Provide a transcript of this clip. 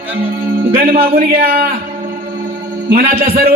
गण मागून घ्या. मनातल्या सर्व.